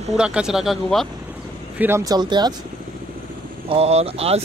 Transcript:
पूरा कचरा का गुबार, फिर हम चलते हैं आज। और आज।